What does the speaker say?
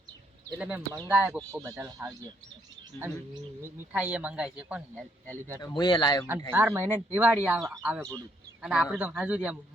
એટલે મેં મંગાયા કોકો બધા આવજે અને મીઠાઈ એ મંગાઈ છે કોણ હેલિફેટ. મુએ લાયો મીઠાઈ. અને 12 મહિને દિવાળી આવે બધું અને આપણે તો હાજુ.